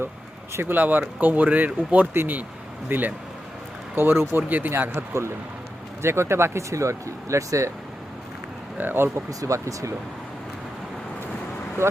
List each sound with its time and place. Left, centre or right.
0.5 s speech: right
4.7 s speech: right
8.8 s speech: right
9.1 s speech: right